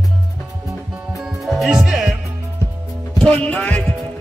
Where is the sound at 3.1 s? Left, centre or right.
Centre.